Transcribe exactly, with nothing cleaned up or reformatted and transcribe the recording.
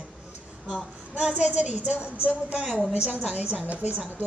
好，那在这里，真真刚才我们乡长也讲的非常多。